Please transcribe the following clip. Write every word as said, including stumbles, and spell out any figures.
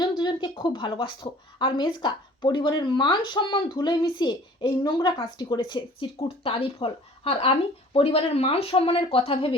দুজনকে খুব ভালোবাসত, আর মেজকা পরিবারের মান সম্মান ধুলোয় মিশিয়ে এই নোংরা কাজটি করেছে। চিরকুট তারই ফল। আর আমি পরিবারের মান সম্মানের কথা ভেবে।